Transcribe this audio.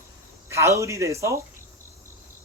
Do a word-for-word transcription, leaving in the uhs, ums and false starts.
가을이 돼서.